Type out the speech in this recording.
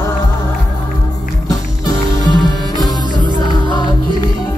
Susa.